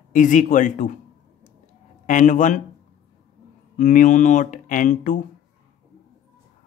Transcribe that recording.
Is equal to N1 mu naught N2।